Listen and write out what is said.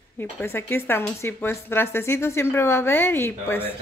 Y pues aquí estamos. Y pues trastecito siempre va a haber y pues.